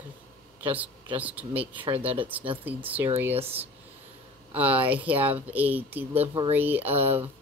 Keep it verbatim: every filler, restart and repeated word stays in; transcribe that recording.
just, just to make sure that it's nothing serious. Uh, I have a delivery of